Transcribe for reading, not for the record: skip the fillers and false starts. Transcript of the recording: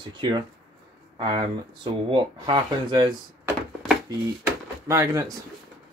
Secure. So what happens is the magnets